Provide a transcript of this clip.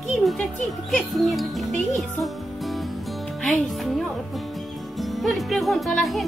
Aquí, muchachito, ¿qué mierda que te hizo? Ay, señor. Yo le pregunto a la gente.